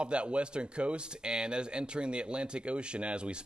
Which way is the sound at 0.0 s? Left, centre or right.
Right.